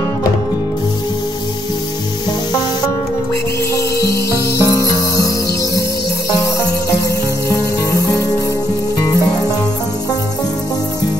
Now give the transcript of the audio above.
(no speech)